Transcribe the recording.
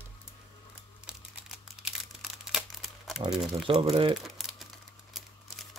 Abrimos el sobre.